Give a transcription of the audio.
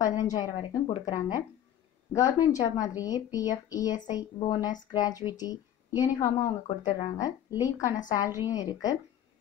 15,000 வரைக்கும் கொடுக்குறாங்க. Government job மாதிரியே PF, ESI, bonus, gratuity, யூனிஃபார்மும் அவங்க கொடுத்துட்றாங்க. லீவ்க்கான சேலரியும் இருக்குது.